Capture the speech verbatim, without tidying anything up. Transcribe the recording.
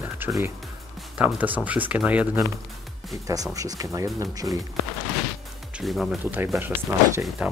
Czyli tamte są wszystkie na jednym i te są wszystkie na jednym, czyli, czyli mamy tutaj B szesnaście i tam.